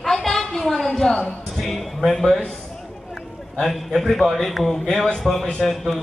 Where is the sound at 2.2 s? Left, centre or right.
Centre.